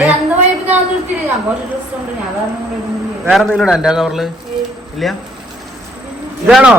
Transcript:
അന്ന് പോയപ്പോ ഞാൻ നിർത്തിയില്ല. ഞാൻ കുറച്ച് ഡ്രസ്സുണ്ട്, ഞാൻ വേറെ ഒന്നും ഇടുന്നില്ല. വേറെ എന്തെങ്കിലും ഇടാ എന്റെ കവറില്? ഇല്ല. ഇതാണോ?